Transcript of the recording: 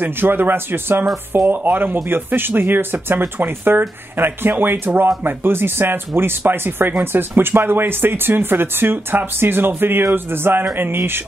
Enjoy the rest of your summer. Fall, autumn will be officially here September 23rd, and I can't wait to rock my boozy scents, woody, spicy fragrances, which, by the way, stay tuned for the two top seasonal videos, designer and niche,